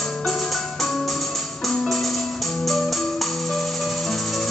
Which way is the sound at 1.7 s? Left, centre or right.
Centre.